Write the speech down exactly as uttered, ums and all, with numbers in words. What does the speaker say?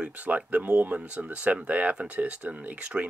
Groups like the Mormons and the Seventh-day Adventist and extreme.